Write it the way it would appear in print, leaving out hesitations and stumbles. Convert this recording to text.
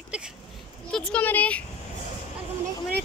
Tut kamerayı. Kamerayı.